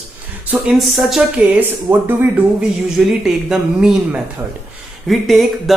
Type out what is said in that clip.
So in such a case, what do we do? We usually take the mean method. We take the